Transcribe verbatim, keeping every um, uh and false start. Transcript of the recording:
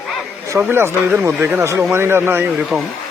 সবগুলো আজনবীদের মধ্যে, এখানে আসলে ওমানিরা নাই ওইরকম।